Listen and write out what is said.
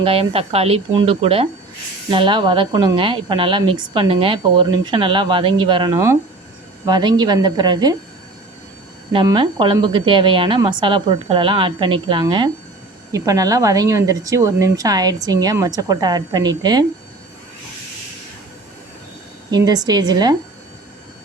வெங்காயம், தக்காளி, பூண்டு கூட நல்லா வதக்கணுங்க. இப்போ நல்லா மிக்ஸ் பண்ணுங்கள். இப்போ ஒரு நிமிஷம் நல்லா வதங்கி வரணும். வதங்கி வந்த பிறகு நம்ம குழம்புக்கு தேவையான மசாலா பொருட்களெல்லாம் ஆட் பண்ணிக்கலாங்க. இப்போ நல்லா வதங்கி வந்துருச்சு. ஒரு நிமிஷம் ஆயிடுச்சிங்க. மொச்சக்கொட்டை ஆட் பண்ணிவிட்டு இந்த ஸ்டேஜில்.